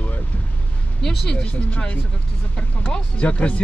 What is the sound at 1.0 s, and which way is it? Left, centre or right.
Speech, centre.